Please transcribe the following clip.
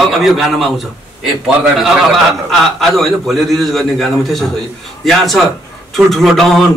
अब यो गानामा आउँछ। ए पर्दा आज होइन भोलि रिलिज गर्ने गानामा त्यसो छ। यहाँ छ ठुल्ठुलो डन।